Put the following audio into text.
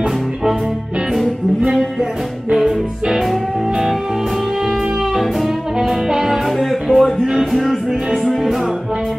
Take a look at yourself. Now before you choose me, sweetheart.